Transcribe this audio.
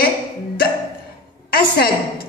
د، أسد.